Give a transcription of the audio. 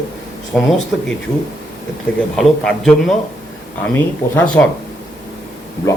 সমস্ত কিছু এর থেকে ভালো। তার জন্য আমি প্রশাসন, ব্লক।